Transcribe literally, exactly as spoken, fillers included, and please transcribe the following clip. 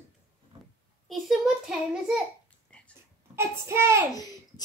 Ethan, what time is it? It's ten.